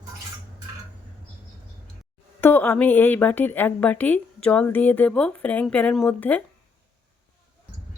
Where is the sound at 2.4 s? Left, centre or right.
Centre.